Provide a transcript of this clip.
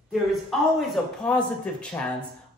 There is always a positive chance.